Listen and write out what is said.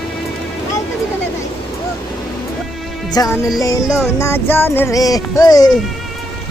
जान ले लो ना जान रे।